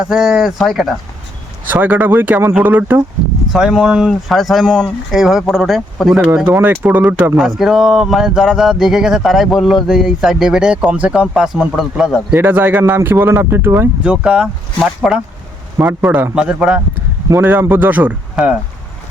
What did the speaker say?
আছে 6 কাটা। 6 কাটা বই কেমন পটল উঠতো? 6 মন, 6.5 মন এইভাবে পটল ওঠে প্রতি সপ্তাহে। ওরে বাবা, তো অনেক পটল উঠতো আপনার। আজকেরও মানে যারা যারা দেখে গেছে তারাই বললো যে এই 4 বেডে কমসে কম 5 মন পটল তোলা যাবে। এটা জায়গার নাম কি বলেন আপনি একটু ভাই? জোকা মাঠপাড়া। মাঠপাড়া, মাঝের পাড়া, মনিরামপুর, যশোর। হ্যাঁ।